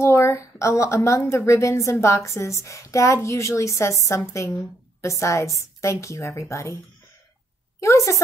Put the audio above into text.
Floor, among the ribbons and boxes, Dad usually says something besides, "Thank you, everybody." He always says